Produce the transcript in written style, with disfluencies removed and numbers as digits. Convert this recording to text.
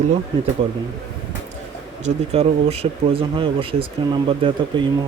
নিতে পারবেন। যদি কারো অবশ্যই প্রয়োজন হয়, অবশ্যই স্ক্রিন নাম্বার দেওয়া থাকবে, ইমো।